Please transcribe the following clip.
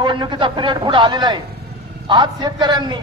निवडणुकीचा पिरियड पुढे आलेला आहे. आज शेतकऱ्यांनी.